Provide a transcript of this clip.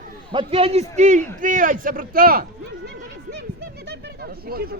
Матвей, не стій, двигайся, братан! З ним, з ним, Давид, з ним, з ним, не дай передачу.